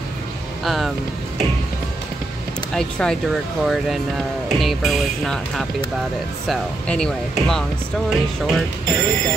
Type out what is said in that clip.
I tried to record and a neighbor was not happy about it. So anyway, long story short, here we go.